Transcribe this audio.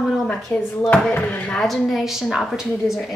My kids love it. The imagination opportunities are